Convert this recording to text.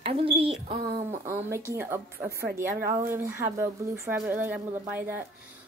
I'm gonna be making a Freddy. I don't even have a blue fabric. Like, I'm gonna buy that.